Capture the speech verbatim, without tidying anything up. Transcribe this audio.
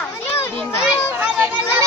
Vinga.